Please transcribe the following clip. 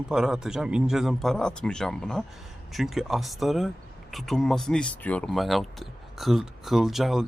Zımpara atacağım. İnce zımpara atmayacağım buna. Çünkü astarı tutunmasını istiyorum. Ben o kılcal.